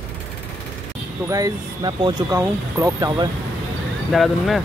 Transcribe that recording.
तो गाइज़ मैं पहुंच चुका हूँ क्लॉक टावर देहरादून में।